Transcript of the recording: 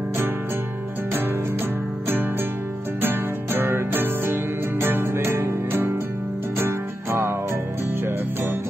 Heard they sing and playing, how cheerful.